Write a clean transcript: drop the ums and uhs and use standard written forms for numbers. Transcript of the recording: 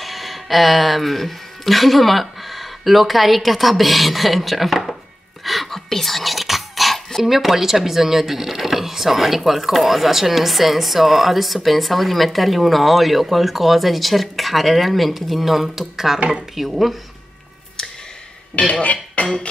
No, ma l'ho caricata bene, cioè, ho bisogno di caffè. Il mio pollice ha bisogno di, insomma, di qualcosa, cioè nel senso, adesso pensavo di mettergli un olio o qualcosa, di cercare realmente di non toccarlo più. Devo anche